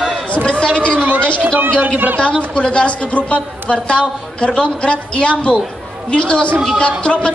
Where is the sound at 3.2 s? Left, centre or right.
Left.